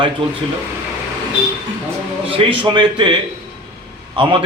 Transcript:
চলছিল। সেই সময়তে আমাদের।